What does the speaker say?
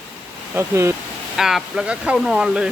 ก็คืออาบแล้วก็เข้านอนเลย